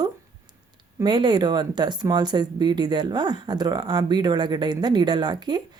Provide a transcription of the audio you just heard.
ಮೇಲೆ ಇರುವಂಥ small size bead ಇದೆ ಅಲ್ವಾ, ಆ ಬೀಡ್ ಒಳಗಡೆಯಿಂದ ನೀಡಲ್ ಹಾಕಿ.